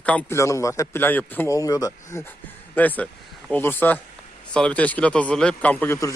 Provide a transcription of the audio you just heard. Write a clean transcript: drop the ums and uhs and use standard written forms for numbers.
Kamp planım var. Hep plan yapıyorum, olmuyor da. Neyse. Olursa sana bir teşkilat hazırlayıp kampa götüreceğim.